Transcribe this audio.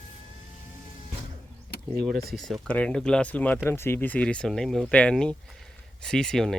ఇది కూడా సీసీ. ఒక రెండు గ్లాసులు మాత్రం సిబి సిరీస్ ఉన్నాయి, మిగతా అన్నీ సీసీ ఉన్నాయి.